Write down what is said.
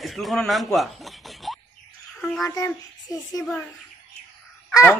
স্কুলখনৰ নাম কোৱা। শংকৰদেৱ শ্ৰী শ্ৰী বৰুৱা।